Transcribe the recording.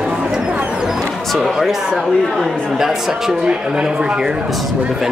So the artist's alley is in that section, and then over here, this is where the